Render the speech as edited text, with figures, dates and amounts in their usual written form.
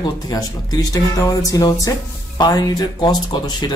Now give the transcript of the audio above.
কোত্থেকে আসলো? 30টা কিন্তু আমাদের ছিল হচ্ছে পার ইউনিটের কস্ট কত সেটা।